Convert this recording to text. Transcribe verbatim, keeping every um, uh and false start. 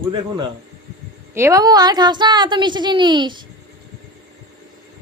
ও দেখো না। এ বাবু, আর খাস না এত মিষ্টি জিনিস।